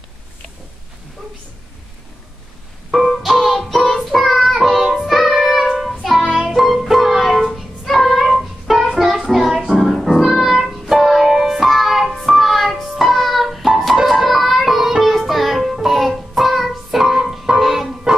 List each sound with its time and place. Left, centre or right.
2.9 s music: centre
7.8 s child singing: centre
9.3 s music: centre